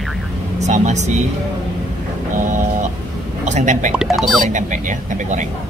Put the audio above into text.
Sama si oseng tempe atau goreng tempe ya, tempe goreng.